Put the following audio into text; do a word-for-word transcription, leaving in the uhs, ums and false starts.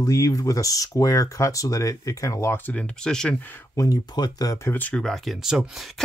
Relieved with a square cut so that it, it kind of locks it into position when you put the pivot screw back in. So.